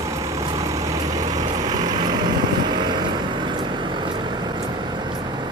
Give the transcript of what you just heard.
(no speech)